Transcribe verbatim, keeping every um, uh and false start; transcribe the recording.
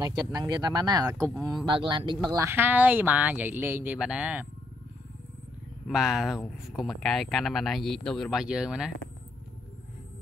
ចិត្តហ្នឹងទៀតណាបាទណា គប់បើកឡានដេញបើកឡាហើយបាទ និយាយលេងទេបាទណា។ បាទ គុំមកកែកាន់បាទណា យីដូចរបស់យើងបាទណា។